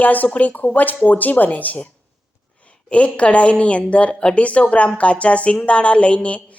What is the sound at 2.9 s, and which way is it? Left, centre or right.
A woman's voice, left.